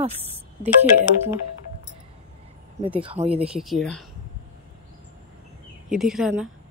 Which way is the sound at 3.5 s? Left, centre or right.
Centre.